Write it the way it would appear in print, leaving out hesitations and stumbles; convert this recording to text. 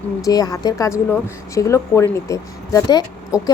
যে হাতের কাজগুলো সেগুলো করে নিতে, যাতে ওকে।